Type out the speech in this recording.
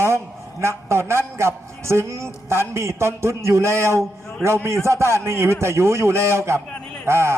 ณตอนนั้นกับซึ่งฐานมีต้นทุนอยู่แล้ว เรามีสถานีวิทยุอยู่แล้วกับ